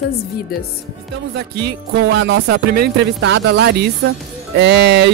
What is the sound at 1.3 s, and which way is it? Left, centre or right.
Speech, right.